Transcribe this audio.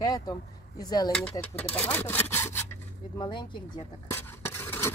Букетом. І зелені теж буде багато від маленьких діток.